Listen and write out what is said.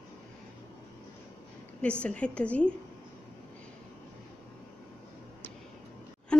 لسه الحتة دي. أنا.